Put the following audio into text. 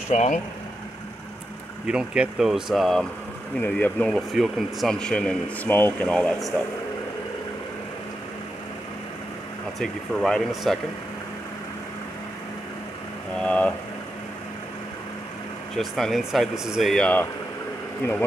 Strong. You don't get those, you know, you have normal fuel consumption and smoke and all that stuff. I'll take you for a ride in a second. Just on inside, this is a, you know, one.